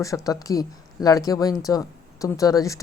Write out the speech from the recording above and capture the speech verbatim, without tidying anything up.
शकतात की लाडकी बहीणचं तुमचं रजिस्टर.